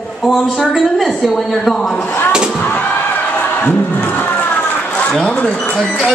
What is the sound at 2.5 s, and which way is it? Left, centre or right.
Music, left.